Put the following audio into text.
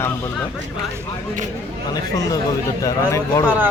দাম বললো। অনেক সুন্দর কবুতরটা আর অনেক বড়।